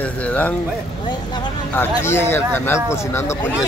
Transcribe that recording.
Le dan aquí en el canal Cocinando con.